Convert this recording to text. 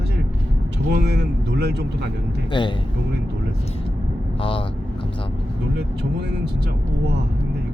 사실 저번에는 놀랄 정도는 아니었는데 네. 이번에는 놀랬어. 아, 감사합니다. 저번에는 진짜 우와 했는데.